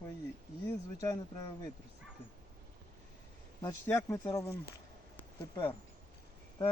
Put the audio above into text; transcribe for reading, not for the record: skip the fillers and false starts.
Її, звичайно, треба витрусити. Значить, як ми це робимо тепер?